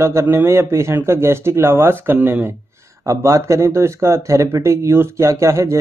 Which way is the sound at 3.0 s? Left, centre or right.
Right.